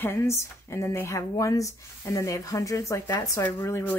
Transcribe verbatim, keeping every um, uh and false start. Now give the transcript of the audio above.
Tens, and then they have ones, and then they have hundreds like that. So I really, really